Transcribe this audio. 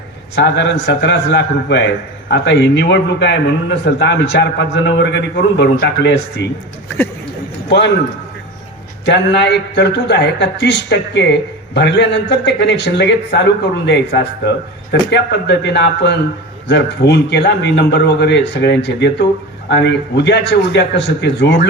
साधारण 17 लाख रुपये आहेत. आता ही निवडणूक आहे म्हणून नसेल तर आम्ही 4-5 जण वर्गणी करून भरून टाकली असती. पण त्यांना एक तरतूद आहे का 30% भरल्यानंतर ते कनेक्शन लगेच चालू करून द्यायचं असतं. तर त्या पद्धतीनं आपण जर फोन केला, मी नंबर वगैरे सगळ्यांचे देतो आणि उद्याच्या उद्या कसं ते जोडलं.